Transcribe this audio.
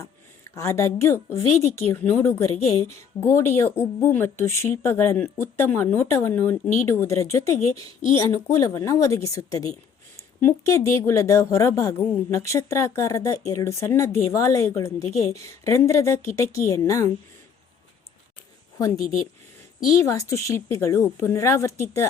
ಆದಾಗ್ಯೂ, ವೇದಿಕೆಯು ನೋಡುಗರಿಗೆ ಗೋಡೆಯ ಉಬ್ಬು ಮತ್ತು ಶಿಲ್ಪಗಳ ಉತ್ತಮ ನೋಟವನ್ನು ನೀಡುವುದರ ಜೊತೆಗೆ ಈ ಅನುಕೂಲವನ್ನು ಒದಗಿಸುತ್ತದೆ. ಮುಖ್ಯ ದೇಗುಲದ ಹೊರಭಾಗವು ನಕ್ಷತ್ರಾಕಾರದ ಎರಡು ಸಣ್ಣ ದೇವಾಲಯಗಳೊಂದಿಗೆ ರಂಧ್ರದ ಕಿಟಕಿಯನ್ನು ಹೊಂದಿದೆ. ಈ ವಾಸ್ತುಶಿಲ್ಪಿಗಳು ಪುನರಾವರ್ತಿತ.